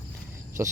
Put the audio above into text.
So.